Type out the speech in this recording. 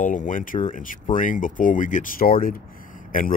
Winter, and spring before we get started and